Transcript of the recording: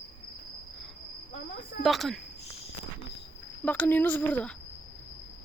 Bakın. Bakın Yunus burada.